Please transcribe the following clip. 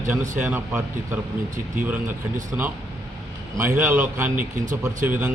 Janasena party తరపు నుంచి తీవ్రంగా ఖండిస్తున్నాం. మహిళా లోకాన్ని కించపరిచే విధంగా.